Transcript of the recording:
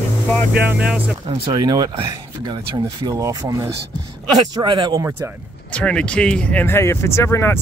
Bogged down now, so I'm sorry, you know what? I forgot to turn the fuel off on this. Let's try that one more time. Turn the key, and hey, if it's ever not